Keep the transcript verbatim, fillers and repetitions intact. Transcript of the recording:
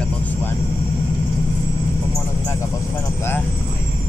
Megabus went. From one of the megabus went up there.